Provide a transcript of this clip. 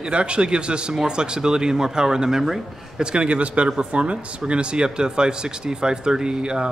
It actually gives us some more flexibility and more power in the memory. It's going to give us better performance. We're going to see up to 560, 530